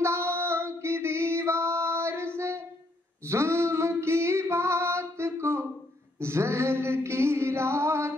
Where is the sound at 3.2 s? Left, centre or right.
Right.